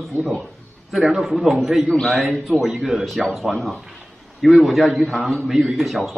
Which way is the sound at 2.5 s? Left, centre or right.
Centre.